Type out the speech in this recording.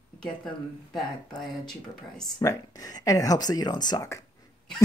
get them back by a cheaper price. Right. And it helps that you don't suck.